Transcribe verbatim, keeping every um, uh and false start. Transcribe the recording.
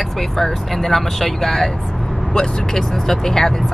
Taxiway first, and then I'm gonna show you guys what suitcases and stuff they have inside.